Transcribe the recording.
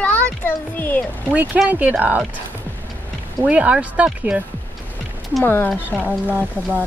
Out of here. We can't get out. We are stuck here. ما شاء الله.